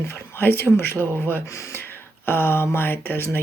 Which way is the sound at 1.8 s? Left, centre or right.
Left.